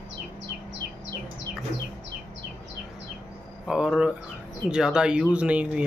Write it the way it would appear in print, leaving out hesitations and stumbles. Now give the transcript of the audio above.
और ज़्यादा यूज़ नहीं हुई।